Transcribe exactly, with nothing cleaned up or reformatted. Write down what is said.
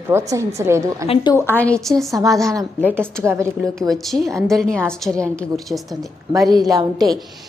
ప్రోత్సహించలేదు అంటూ ఆయన ఇచ్చిన సమాధానం లేటెస్ట్గా వెలుగులోకి వచ్చి అందరినీ ఆశ్చర్యానికి గురిచేస్తుంది. మరి ఇలా ఉంటే